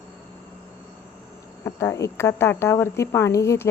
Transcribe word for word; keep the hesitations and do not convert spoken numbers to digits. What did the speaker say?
आता एका ताटावरती पाणी घेतले.